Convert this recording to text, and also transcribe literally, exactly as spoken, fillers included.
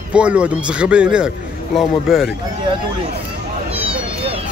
بولو هادو مزغبين ياك، اللهم بارك. عندي هادو.